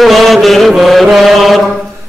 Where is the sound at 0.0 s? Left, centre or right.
Centre.